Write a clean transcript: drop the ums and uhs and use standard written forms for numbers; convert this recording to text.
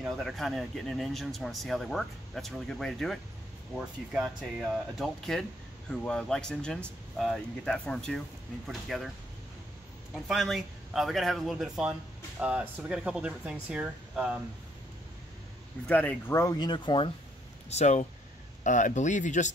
That are kind of getting in engines, want to see how they work. That's a really good way to do it. Or if you've got a adult kid who likes engines, you can get that for them too, and you can put it together. And finally, we got to have a little bit of fun. So we got a couple different things here. We've got a Grow Unicorn. So I believe you just